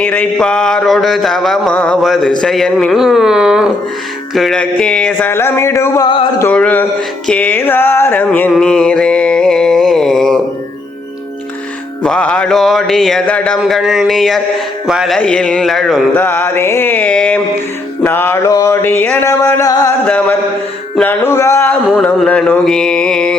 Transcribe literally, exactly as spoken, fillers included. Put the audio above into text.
நிறைப்பாரொடு தவமாவது செயன்மின் கிழக்கே சலமிடுவார் தொழு கேதாரம் என் நீரே. வாளோடிய தடம் கண்ணியர் வலையில் அழுந்தாதே நாளோடிய நமனார்தமர் நணுகா முனம் நணுகி.